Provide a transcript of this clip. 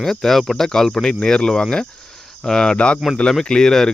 தேவைப்பட்டால் கால் பண்ணி நேரில் வாங்க. டாக்குமெண்ட் எல்லாமே கிளியராக இருக்குது.